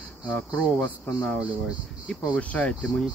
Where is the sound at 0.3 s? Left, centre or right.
Centre.